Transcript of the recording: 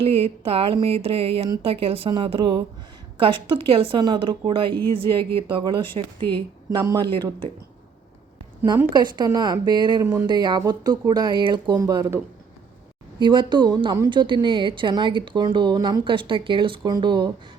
ಅಲ್ಲಿ ತಾಳ್ಮೆ ಇದ್ದರೆ ಎಂಥ ಕೆಲಸನಾದರೂ, ಕಷ್ಟದ ಕೆಲಸನಾದರೂ ಕೂಡ ಈಸಿಯಾಗಿ ತಗೊಳ್ಳೋ ಶಕ್ತಿ ನಮ್ಮಲ್ಲಿರುತ್ತೆ. ನಮ್ಮ ಕಷ್ಟನ ಬೇರೆಯವ್ರ ಮುಂದೆ ಯಾವತ್ತೂ ಕೂಡ ಹೇಳ್ಕೊಬಾರ್ದು. ಇವತ್ತು ನಮ್ಮ ಜೊತೆನೇ ಚೆನ್ನಾಗಿದ್ಕೊಂಡು, ನಮ್ಮ ಕಷ್ಟ ಕೇಳಿಸ್ಕೊಂಡು.